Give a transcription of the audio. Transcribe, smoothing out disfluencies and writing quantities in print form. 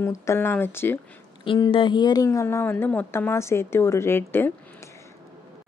முத்தெல்லாம் வச்சு. இந்த இயரிங்கெல்லாம் வந்து மொத்தமாக சேர்த்து ஒரு ரேட்டு.